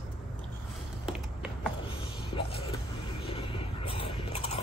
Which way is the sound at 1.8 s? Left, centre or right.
Centre.